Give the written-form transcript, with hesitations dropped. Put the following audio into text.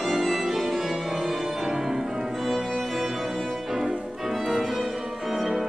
(no speech)